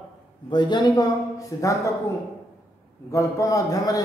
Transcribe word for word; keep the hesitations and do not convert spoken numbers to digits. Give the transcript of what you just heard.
ବୈଜ୍ଞାନିକ ସିଦ୍ଧାନ୍ତକୁ ଗଳ୍ପ ମାଧ୍ୟମରେ।